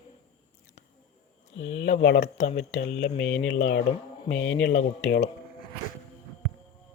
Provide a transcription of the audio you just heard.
നല്ല വളർത്താൻ പറ്റിയ നല്ല മേനിയുള്ള ആടും മേനിയുള്ള കുട്ടികളും.